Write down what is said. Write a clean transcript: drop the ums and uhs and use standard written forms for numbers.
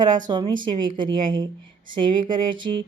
खरा स्वामी सेवेकरी आहे. सेवेकऱ्याची.